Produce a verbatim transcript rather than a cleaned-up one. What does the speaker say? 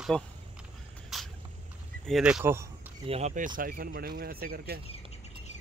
तो ये देखो यहाँ पे साइफन बने हुए हैं ऐसे करके।